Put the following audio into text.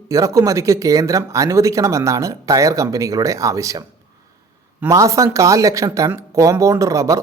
ഇറക്കുമതിക്ക് കേന്ദ്രം അനുവദിക്കണമെന്നാണ് ടയർ കമ്പനികളുടെ ആവശ്യം. മാസം 1.25 ലക്ഷം ton compound rubber.